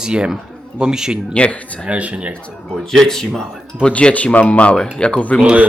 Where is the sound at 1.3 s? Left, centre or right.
Left.